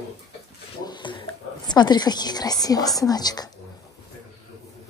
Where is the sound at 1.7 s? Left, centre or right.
Centre.